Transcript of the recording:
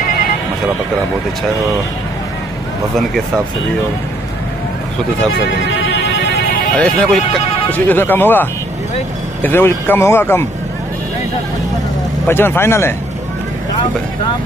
माशाल्लाह बकरा बहुत अच्छा है और वज़न के हिसाब से भी और खूबसूरती हिसाब से भी। अरे इसमें कुछ इसमें कम होगा? इसमें कुछ कम होगा? कम 55 फाइनल है।